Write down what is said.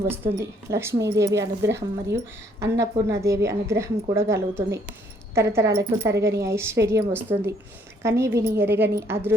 వస్తుంది. లక్ష్మీదేవి అనుగ్రహం మరియు అన్నపూర్ణాదేవి అనుగ్రహం కూడా కలుగుతుంది. తరతరాలకు తరగని ఐశ్వర్యం వస్తుంది. కని విని ఎరగని.